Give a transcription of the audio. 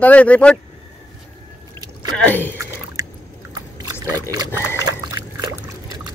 Tara, report. Ay. Strike again.